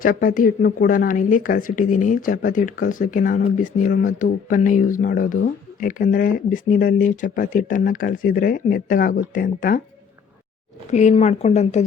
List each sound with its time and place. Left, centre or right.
0.0 s a woman's voice: left
10.9 s speech: left